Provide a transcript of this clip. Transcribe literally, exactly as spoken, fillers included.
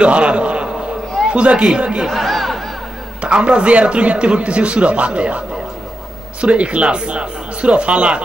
হারাম। পূজা কি? আমরা জিয়ারতের ভিত্তি পড়তেছি সূরা ফাতিহা, সূরা ইখলাস, সূরা ফালাক।